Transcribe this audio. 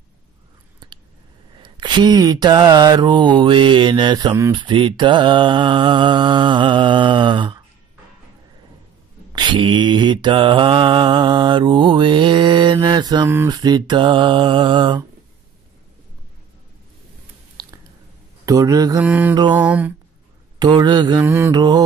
க்ஷீதாரூவேன சம்ஸ்திதா. க்ஷீதாரூவேன சம்ஸ்திதா. தொழுகின்றோம் தொழுகின்றோம்.